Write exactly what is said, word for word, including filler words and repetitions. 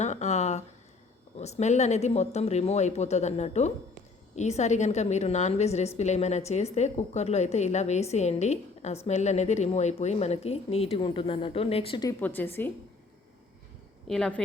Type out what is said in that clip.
ఆ స్మెల్ అనేది మొత్తం రిమూవ్ అయిపోతుంది అన్నట్టు. ఈసారి కనుక మీరు నాన్ వెజ్ రెసిపీలు ఏమైనా చేస్తే కుక్కర్లో అయితే ఇలా వేసేయండి, ఆ స్మెల్ అనేది రిమూవ్ అయిపోయి మనకి నీట్గా ఉంటుంది అన్నట్టు. నెక్స్ట్ టిప్ వచ్చేసి ఇలా.